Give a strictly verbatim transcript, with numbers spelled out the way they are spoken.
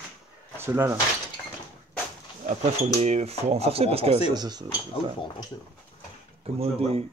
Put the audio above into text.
Ceux-là, là. Après, faut les faut renforcer Ah, faut renforcer, parce que ça, ça- ça- Ah oui, faut renforcer. Comment des.